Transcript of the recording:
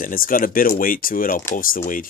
And it's got a bit of weight to it. I'll post the weight.